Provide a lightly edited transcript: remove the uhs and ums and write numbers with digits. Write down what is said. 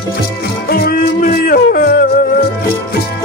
Ay, mi.